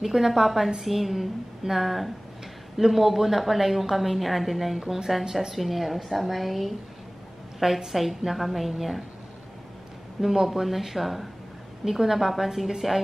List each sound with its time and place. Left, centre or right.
0.0 s a woman's voice: centre
4.7 s a woman's voice: centre
5.5 s a woman's voice: centre
10.3 s a woman's voice: centre
11.8 s a woman's voice: centre